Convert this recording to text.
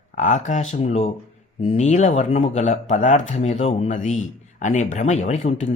ఆకాశంలో నీలవర్ణము గల పదార్థమేదో ఉన్నది అనే భ్రమ ఎవరికి ఉంటుంది?